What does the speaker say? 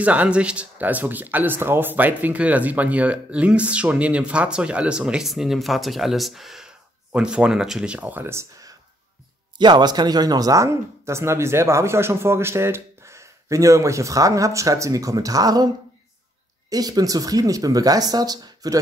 Ansicht, da ist wirklich alles drauf, Weitwinkel, da sieht man hier links schon neben dem Fahrzeug alles und rechts neben dem Fahrzeug alles und vorne natürlich auch alles. Ja, was kann ich euch noch sagen? Das Navi selber habe ich euch schon vorgestellt. Wenn ihr irgendwelche Fragen habt, schreibt sie in die Kommentare. Ich bin zufrieden, ich bin begeistert. Ich würde